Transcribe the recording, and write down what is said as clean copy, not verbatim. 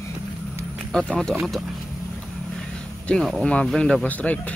Angat, angat, angat. Cing, Om Abeng dapat strike.